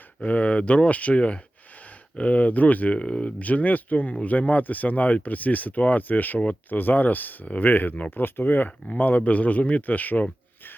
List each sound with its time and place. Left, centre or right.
0.2 s speech: centre